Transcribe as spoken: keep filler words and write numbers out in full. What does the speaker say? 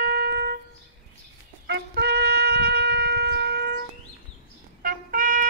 (no speech)